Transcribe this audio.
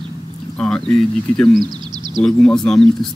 A i díky těm kolegům a známým, kteří